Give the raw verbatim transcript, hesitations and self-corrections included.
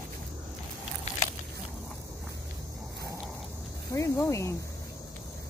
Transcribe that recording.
Where are you going?